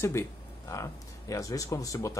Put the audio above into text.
Tá? E às vezes quando você botar